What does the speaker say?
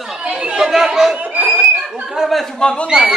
O cara vai filmar meu nariz.